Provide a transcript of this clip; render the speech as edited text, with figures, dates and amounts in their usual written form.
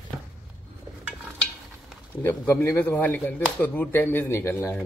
जब गमले में से बाहर निकालते हैं उसका रूट डैमेज नहीं करना है।